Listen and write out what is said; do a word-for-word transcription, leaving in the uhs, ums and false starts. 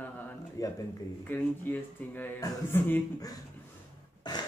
Ya pen kei. Cringiest thing I ever seen.